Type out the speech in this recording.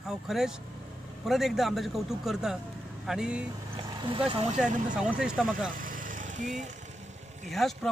हांव खरेंच परत एकदां आमदाराचें कौतूक करता आनी तुमकां सांगूचें दिसता म्हाका की ह्याच.